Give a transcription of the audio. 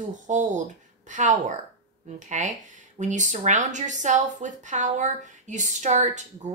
hold power, okay? When you surround yourself with power, you start